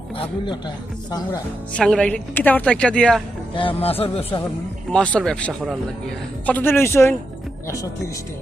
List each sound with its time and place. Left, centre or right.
0.2 s speech: left
1.7 s speech: centre
3.5 s speech: left
4.9 s speech: centre